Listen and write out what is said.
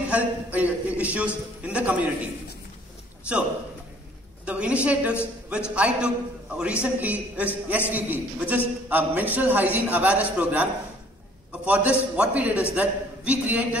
Health issues in the community. So, the initiatives which I took recently is SVP, which is a menstrual hygiene awareness program. For this, what we did is that we created